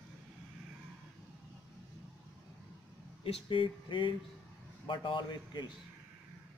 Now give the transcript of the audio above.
Speed thrills but always kills.